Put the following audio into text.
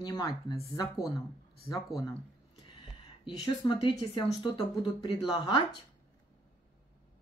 Внимательно, с законом, с законом. Еще смотрите, если вам что-то будут предлагать.